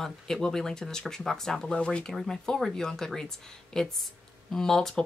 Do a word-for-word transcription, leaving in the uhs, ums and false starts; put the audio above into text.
It will be linked in the description box down below where you can read my full review on Goodreads. It's multiple